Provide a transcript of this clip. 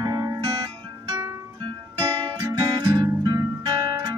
(no speech)